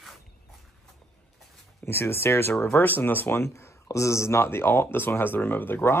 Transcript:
You see the stairs are reversed in this one. This is not the alt. This one has the room over the garage.